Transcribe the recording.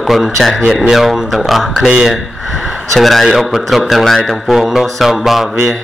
គុណចាស់ញាតិញោមទាំងអស់គ្នា ចង្រៃឧបទ្រពទាំងឡាយទាំងពួងនោះសូមបវា។